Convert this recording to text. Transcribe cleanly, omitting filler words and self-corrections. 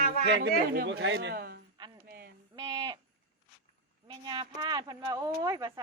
แพงขึ้นหนึ่งหมูบ่ใครเนี่ย อัน แม่น แม่ยาพาเพิ่นว่าโอ้ยว่า